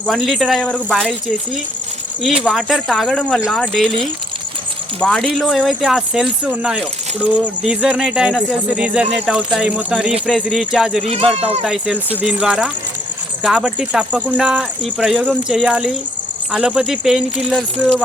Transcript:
1 litre అయ్యే వరకు boil చేసి ఈ వాటర్ తాగడం వల్ల డైలీ బాడీలో ఏవైతే ఆ సెల్స్ ఉన్నాయో, ఇప్పుడు డీజనరేట్ అయిన సెల్స్ రీజనరేట్ అవుతాయి, మొత్తం refresh, recharge, rebirth అవుతాయి సెల్స్ దీని ద్వారా. కాబట్టి తప్పకుండా ఈ ప్రయోగం చేయాలి. Allopathy pain killers.